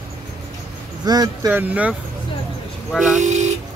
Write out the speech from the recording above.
29, voilà.